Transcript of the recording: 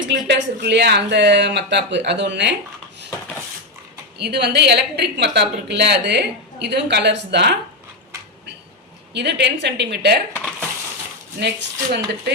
Glitters இருக்கு இல்லையா, அந்த மத்தாப்பு அது ஒன்று. இது வந்து எலக்ட்ரிக் மத்தாப்பு இருக்குல்ல அது, இதுவும் கலர்ஸ் தான். இது 10 சென்டிமீட்டர். நெக்ஸ்ட்டு வந்துட்டு